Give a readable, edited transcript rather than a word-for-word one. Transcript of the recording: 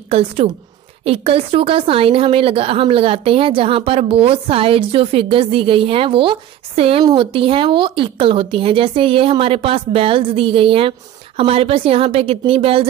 Equals to का sign हम लगाते हैं जहां पर बोथ साइड्स जो फिगर्स दी गई हैं वो सेम होती हैं, वो इक्वल होती हैं। जैसे ये हमारे पास बेल्स दी गई हैं, हमारे पास यहाँ पे कितनी बेल्स